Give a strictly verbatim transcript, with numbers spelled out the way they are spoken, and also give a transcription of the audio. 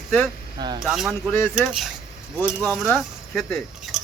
হ্যাঁ। চান মান করে এসে বসবো আমরা খেতে।